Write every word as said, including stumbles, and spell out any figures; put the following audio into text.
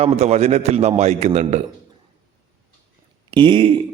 വചനത്തിൽ നാം വായിക്കുന്നുണ്ട്. ഈ.